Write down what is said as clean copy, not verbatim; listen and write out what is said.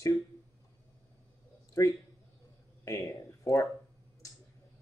2, 3, and 4.